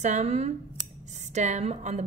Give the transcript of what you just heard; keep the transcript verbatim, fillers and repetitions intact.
Some stem on the